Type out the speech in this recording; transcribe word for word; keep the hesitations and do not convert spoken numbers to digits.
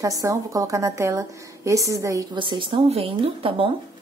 Vou colocar na tela esses daí que vocês estão vendo, tá bom?